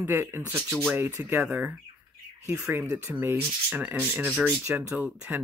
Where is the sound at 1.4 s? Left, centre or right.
Centre.